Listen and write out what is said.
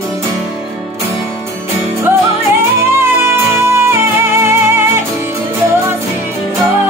Oh yeah, you lost it all.